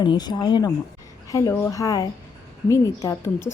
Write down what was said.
गणेशाय नमः. हॅलो, हाय, मी नीता तुमचं.